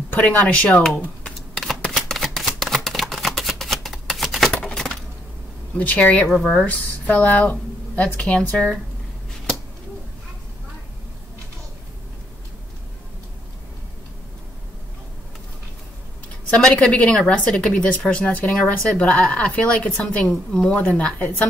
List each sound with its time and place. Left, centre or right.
0.1 s speech: left
1.6 s a sound: centre
5.8 s speech: left
6.2 s speech: centre
6.6 s speech: left
7.5 s a sound: centre
8.2 s a woman's voice: centre
16.4 s a woman's voice: centre